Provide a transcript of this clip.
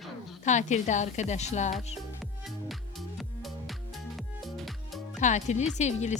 Tatilde arkadaşlar. Tatili sevgilisi.